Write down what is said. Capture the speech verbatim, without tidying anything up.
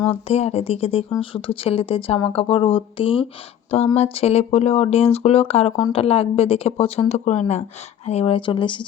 মধ্যে। আর এদিকে দেখুন শুধু ছেলেদের জামা কাপড় ভর্তি। তো আমার ছেলে পুলে অডিয়েন্সগুলো কার কোনটা লাগবে দেখে পছন্দ করে না। আর এবারে চলে এসেছি।